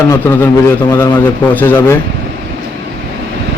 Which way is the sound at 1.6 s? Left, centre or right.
Centre.